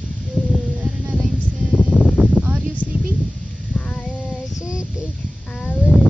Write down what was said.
வேற என்ன rhymes? Are you sleeping? Are you sleeping? Are you